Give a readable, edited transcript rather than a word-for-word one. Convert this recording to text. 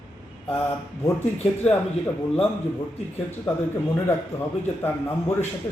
ভর্তির ক্ষেত্রে আমি যেটা বললাম যে ভর্তির ক্ষেত্রে তাদেরকে মনে রাখতে হবে যে তার নম্বরের সাথে।